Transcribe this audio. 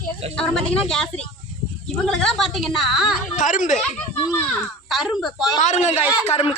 அப்புறம் பாத்தீங்கன்னா கேசரி. இவங்களுக்கு தான் பாத்தீங்கன்னா கரும்பு. கரும்பு. பாருங்க guys, கரும்பு.